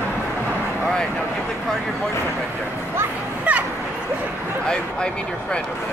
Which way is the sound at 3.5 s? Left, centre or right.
Right.